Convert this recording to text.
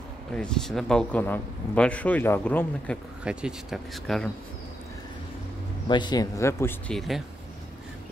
Видите, да, балкон большой или огромный, как хотите, так и скажем. Бассейн запустили.